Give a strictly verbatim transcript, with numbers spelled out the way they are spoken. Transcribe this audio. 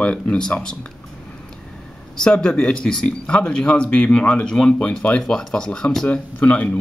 من سامسونج. سأبدأ ب HTC. هذا الجهاز بمعالج واحد فاصلة خمسة، واحد فاصلة خمسة، ثنائي.